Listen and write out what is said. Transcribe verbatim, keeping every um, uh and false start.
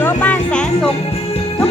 บ้านแสนสุข